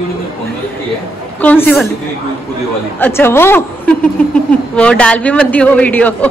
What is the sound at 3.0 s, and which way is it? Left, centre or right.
A woman's voice, centre.